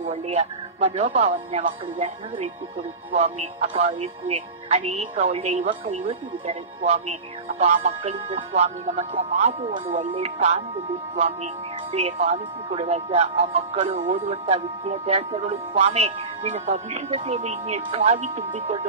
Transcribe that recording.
ಒಳ್ಳೆಯ ಮನೋಭಾವನೆ ಮಕ್ಕಳಿಗೆ ಅನುಗ್ರಹಿಸಿಕೊಡು ಸ್ವಾಮಿ. ಅಪ್ಪ ಯೇಸುವೆ, ಅನೇಕ ಒಳ್ಳೆಯ ಯುವಕ ಯುವತಿಯರಿದ್ದಾರೆ ಸ್ವಾಮಿ. ಅಪ್ಪ, ಆ ಮಕ್ಕಳಿಂದ ಸ್ವಾಮಿ ನಮ್ಮ ಸಮಾಜ ಒಂದು ಒಳ್ಳೆಯ ಸ್ಥಾನದಲ್ಲಿ ಸ್ವಾಮಿ ದಯ ಪಾಲಿಸಿಕೊಡು ರಾಜ. ಆ ಮಕ್ಕಳು ಓದುವಂತ ವಿದ್ಯಾಭ್ಯಾಸಗಳು ಸ್ವಾಮಿ ನಿನ್ನ ಪರಿಶುದ್ಧತೆಯಲ್ಲಿ ಇನ್ನೂ ಹೆಚ್ಚಾಗಿ ತುಂಬಿಕೊಂಡು.